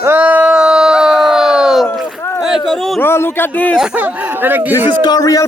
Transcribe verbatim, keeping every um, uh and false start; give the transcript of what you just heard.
Bro, look at this. এটা কি? This is called real.